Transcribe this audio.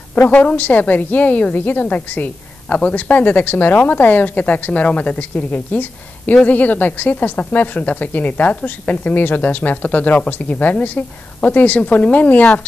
Προχωρούν σε απεργία οι οδηγοί των ταξί. Από τις 5 τα ξημερώματα έως και τα ξημερώματα της Κυριακής, οι οδηγοί των ταξί θα σταθμεύσουν τα αυτοκίνητά τους, υπενθυμίζοντας με αυτόν τον τρόπο στην κυβέρνηση ότι η συμφωνημένη αύξηση